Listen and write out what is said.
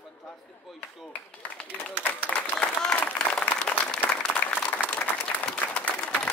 Fantastic, boys. So,